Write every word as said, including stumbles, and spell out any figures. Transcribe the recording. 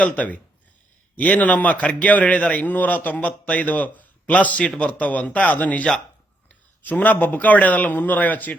ಗೆಲ್ತವೆ. ಏನು ನಮ್ಮ ಖರ್ಗೆ ಅವರು ಹೇಳಿದ್ದಾರೆ, ಇನ್ನೂರ ತೊಂಬತ್ತೈದು ಪ್ಲಸ್ ಸೀಟ್ ಬರ್ತಾವ ಅಂತ, ಅದು ನಿಜ. ಸುಮ್ಮನೆ ಬಬ್ಕ ಹೊಡೆಯೋದಲ್ಲ ಮುನ್ನೂರ ಐವತ್ತು ಸೀಟ್.